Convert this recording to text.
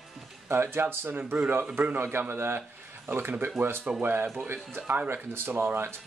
Jadson and Bruno Gama there are looking a bit worse for wear, but I reckon they're still alright to